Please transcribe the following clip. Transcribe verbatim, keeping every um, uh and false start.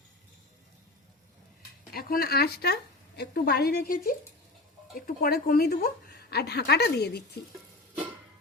এখন আঁচটা একটু বাড়িয়ে রেখেছি, একটু পরে কমিয়ে দেবো আর ঢাকাটা দিয়ে দিচ্ছি।